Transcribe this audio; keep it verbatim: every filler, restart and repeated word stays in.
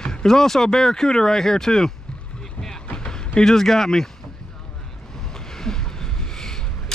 There's also a barracuda right here too. He just got me.